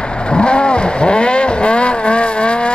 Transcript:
(no speech)